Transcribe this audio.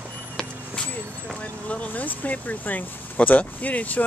You didn't show him the little newspaper thing. What's that? You didn't show.